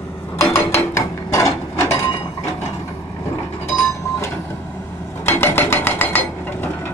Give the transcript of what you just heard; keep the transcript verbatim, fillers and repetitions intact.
(no speech)